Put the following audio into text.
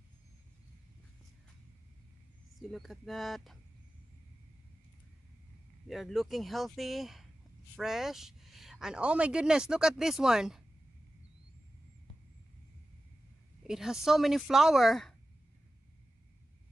See, look at that. They're looking healthy, fresh. And oh my goodness, look at this one. It has so many flower.